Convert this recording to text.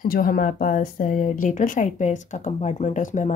जो हमारे पास lateral side पे इसका कंपार्टमेंट है उसमें।